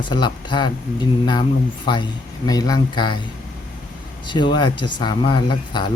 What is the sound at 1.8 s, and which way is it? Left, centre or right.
Speech, centre.